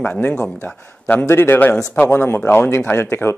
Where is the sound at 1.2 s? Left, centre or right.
Left.